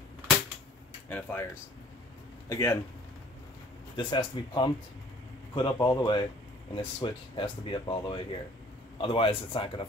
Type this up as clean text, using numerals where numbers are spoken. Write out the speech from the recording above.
And it fires. Again, this has to be pumped, put up all the way, and this switch has to be up all the way here. Otherwise, it's not going to